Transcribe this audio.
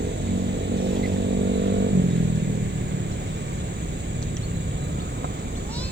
(no speech)